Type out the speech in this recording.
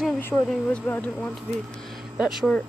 Gonna be short anyways, but I didn't want it to be that short.